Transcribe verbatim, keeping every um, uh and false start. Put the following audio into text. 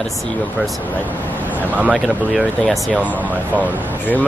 To see you in person. Like, I'm, I'm not gonna believe everything I see on, on my phone. Dream.